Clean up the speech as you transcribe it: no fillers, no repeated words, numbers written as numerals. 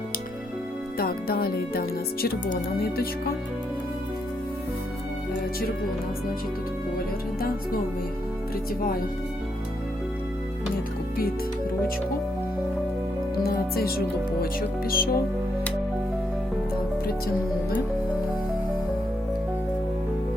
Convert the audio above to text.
Так, далі йде у нас червона ниточка. Червона, значить, тут колір йде. Знову я придіваю нитку під ручку. На цей жолобочок пішов. Так, притягнули.